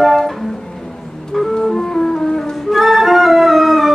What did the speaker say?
(no speech)